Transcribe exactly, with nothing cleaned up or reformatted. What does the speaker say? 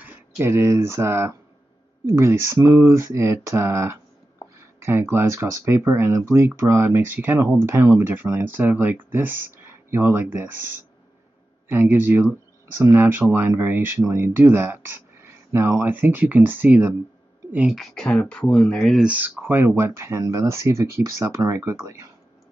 It is uh, really smooth. It uh, kind of glides across the paper, and oblique broad makes you kind of hold the pen a little bit differently. Instead of like this, you hold like this, and it gives you some natural line variation when you do that. Now, I think you can see the ink kind of pooling there. It is quite a wet pen, but let's see if it keeps up right quickly.